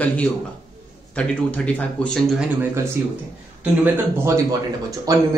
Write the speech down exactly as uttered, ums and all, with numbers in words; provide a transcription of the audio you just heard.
ही होगा। Thirty two thirty five question जो है न्यूमेरिकल्स ही होते हैं। तो न्यूमेरिकल बहुत इंपॉर्टेंट है बच्चों। और।